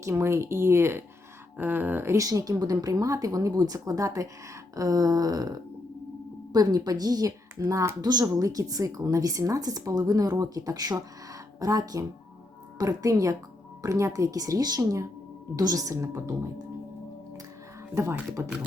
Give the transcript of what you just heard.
Ми і рішення, які ми будемо приймати, вони будуть закладати певні події на дуже великий цикл, на 18,5 років. Так що, раки, перед тим, як прийняти якісь рішення, дуже сильно подумайте. Давайте подивимося.